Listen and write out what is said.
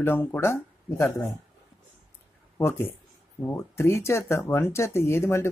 విలోమం కూడా మీకు అర్థమైంది. ఓకే, 3 చేత 1 చేత ఏది మల్టిప్లై